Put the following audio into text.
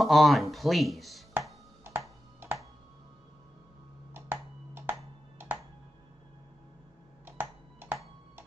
On, please.